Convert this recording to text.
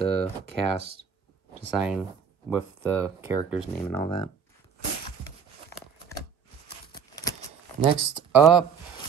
The cast to sign with the character's name and all that. Next up,